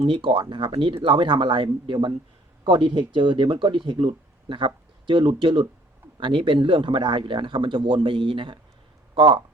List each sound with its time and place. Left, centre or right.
0.1 s speech: right